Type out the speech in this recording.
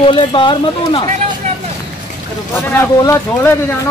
गोले बाहर मत होना, अपना गोला छोड़े के जाना।